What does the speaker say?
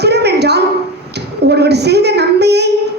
என்றால் ஒருவர் செய்த நன்மையை